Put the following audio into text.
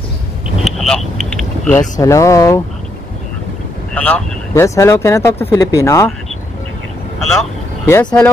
Hello. Yes, hello. Hello. Yes, hello. Can I talk to Filipino? Hello. Yes, hello.